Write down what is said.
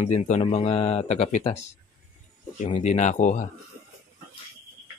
Din to ng mga tagapitas. Yung hindi nakuha.